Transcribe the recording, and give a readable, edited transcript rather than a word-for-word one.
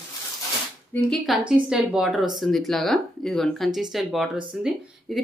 దీనికి Kanchi style border వస్తుంది ఇట్లాగా. ఇదిగోండి కంచి స్టైల్ బార్డర్ వస్తుంది. ఇది.